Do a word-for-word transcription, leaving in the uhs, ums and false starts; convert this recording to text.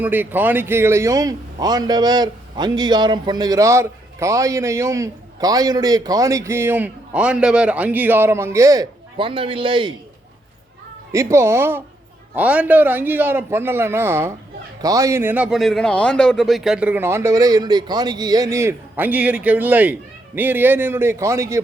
காணிக்கைகளையும் ஆண்டவர் அங்கீகாரம் பண்ணுகிறார். காயினையும் காயினுடைய காணிக்கையும் ஆண்டவர் அங்கீகாரம் அங்கே பண்ணவில்லை. இப்போ ஆண்டவர் அங்கீகாரம் பண்ணலைன்னா காயின் என்ன பண்ணியிருக்கணும்? ஆண்டவர்கிட்ட போய் கேட்டிருக்கணும், ஆண்டவரே என்னுடைய காணிக்கை ஏன் நீர் அங்கீகரிக்கவில்லை, நீர் ஏன் என்னுடைய காணிக்கையை